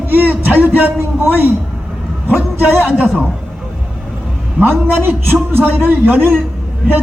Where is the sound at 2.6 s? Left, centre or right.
Right.